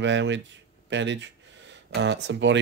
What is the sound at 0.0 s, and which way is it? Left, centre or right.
Speech, right.